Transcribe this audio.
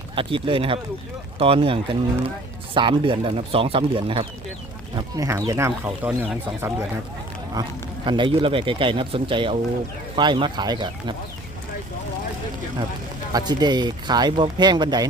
อาทิตย์เลยนะครับ ต่อเนื่องกัน3 เดือนแล้วนะครับ2-3 เดือนนะครับ ครับในห่างเวียดนามเขาต่อเนื่องกัน2-3 เดือนนะครับอ่ะท่านใดอยู่ละแวกใกล้ๆนะครับ สนใจเอาควายมาขายกันนะครับ ครับอาจจะได้ขายบ่แพงบันได